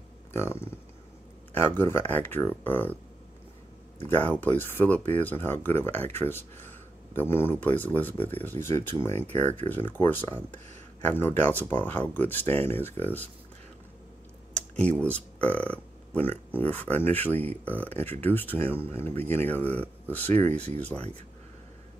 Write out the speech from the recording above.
How good of an actor the guy who plays Philip is, and how good of an actress the woman who plays Elizabeth is. These are the two main characters. And of course, I have no doubts about how good Stan is, because he was, when we were initially introduced to him in the beginning of the series, he's like